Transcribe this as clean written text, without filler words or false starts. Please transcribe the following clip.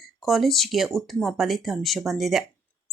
ಕಾಲೇಜಿಗೆ ಉತ್ತಮ ಫಲಿತಾಂಶ ಬಂದಿದೆ.